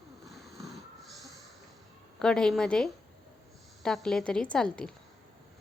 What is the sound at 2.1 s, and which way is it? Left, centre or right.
A woman's voice, centre.